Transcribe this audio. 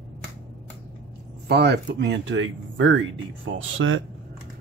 5 put me into a very deep falset.